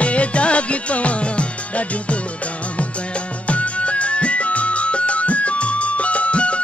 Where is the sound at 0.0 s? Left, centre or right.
Left.